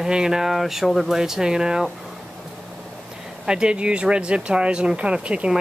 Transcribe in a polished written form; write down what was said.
Hanging out, shoulder blades hanging out. I did use red zip ties, and I'm kind of kicking